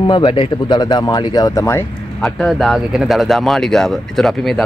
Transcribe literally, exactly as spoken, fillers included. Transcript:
වැඩ හිටපු දළදා මාලිගාව තමයි අටදාගේ කියන දළදා මාලිගාව. ඒතර අපි මේ.